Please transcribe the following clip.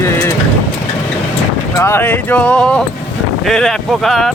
আর এই যে এর এক প্রকার।